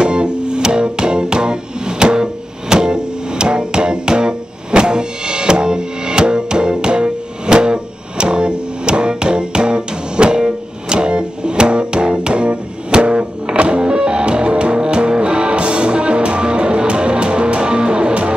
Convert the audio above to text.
(no speech)